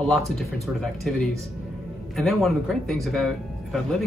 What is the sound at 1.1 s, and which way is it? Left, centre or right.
Speech, centre.